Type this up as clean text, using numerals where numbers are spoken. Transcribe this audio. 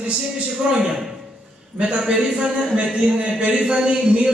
3,5 χρόνια. Με την περήφανη μείωση.